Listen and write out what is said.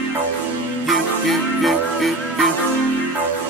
Yeah.